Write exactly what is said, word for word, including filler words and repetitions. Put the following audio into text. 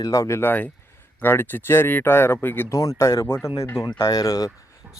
लावलेलं आहे. गाडीचे चारही टायरापैकी दोन टायर बटन आहेत, दोन टायर.